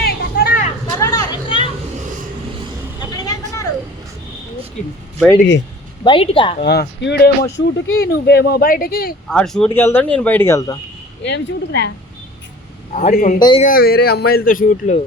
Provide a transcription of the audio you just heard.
బయటికి. బయటకా? ఈడేమో షూటుకి, నువ్వేమో బయటికి. ఆడు షూట్కి వెళ్తాడు, నేను బయటికి వెళ్తా. ఏం షూటుకురా? ఆడికి ఉంటాయిగా వేరే అమ్మాయిలతో షూట్లు.